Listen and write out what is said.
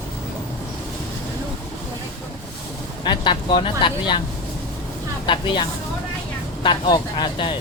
ได้ตัดก่อนนะ ตัดหรือยัง ตัดหรือยัง ตัดออก ใช่